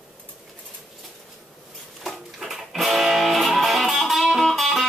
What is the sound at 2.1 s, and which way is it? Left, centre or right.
Music, centre.